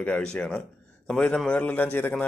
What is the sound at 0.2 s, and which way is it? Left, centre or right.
A man's voice, centre.